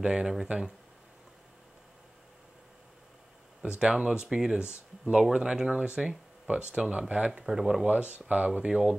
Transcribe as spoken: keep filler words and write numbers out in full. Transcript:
Day and everything. This download speed is lower than I generally see, but still not bad compared to what it was uh, with the old.